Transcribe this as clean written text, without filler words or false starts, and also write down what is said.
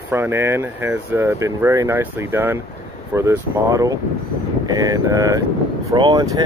Front end has been very nicely done for this model, and for all intent.